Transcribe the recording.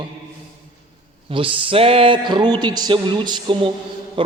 Все крутиться в людському.